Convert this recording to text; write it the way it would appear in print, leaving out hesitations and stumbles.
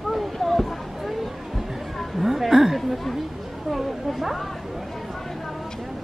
Ce que je me suis dit.